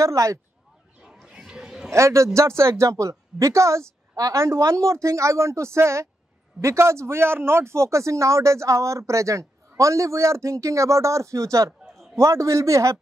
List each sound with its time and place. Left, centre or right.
0.0 s speech: right
1.0 s a sound: centre
1.9 s speech: right